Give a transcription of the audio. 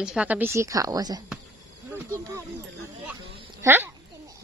สิพากันไปสีข้าวว่าซั่น ฮะ